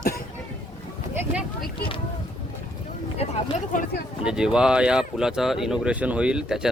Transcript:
म्हणजे जेव्हा या पुलाचा इनोग्रेशन होईल त्याच्या.